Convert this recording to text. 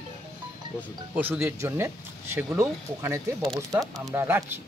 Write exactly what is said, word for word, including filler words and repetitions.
পশুদের জন্যে, সেগুলোও ওখানেতে ব্যবস্থা আমরা রাখছি।